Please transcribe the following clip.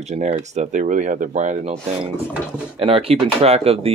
Generic stuff. They really have their branding on things and are keeping track of the